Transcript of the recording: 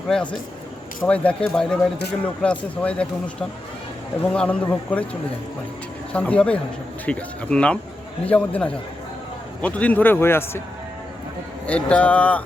লোকরা আসে, সবাই দেখে, বাইরে বাইরে থেকে লোকরা আসে, সবাই দেখে অনুষ্ঠান এবং আনন্দ ভোগ করে চলে যায় বাড়ি। শান্তিভাবেই হয় সব। ঠিক আছে, আপনার নাম? নিজামুদ্দিন আজাদ। কতদিন ধরে হয়ে আসছে? এটা?